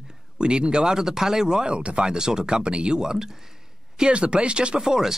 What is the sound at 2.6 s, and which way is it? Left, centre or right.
Speech, right.